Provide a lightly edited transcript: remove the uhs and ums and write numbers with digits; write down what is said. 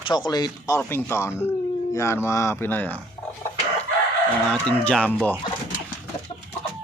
Chocolate Orpington. Yan mga Pinay. Ah. Ang ating jumbo.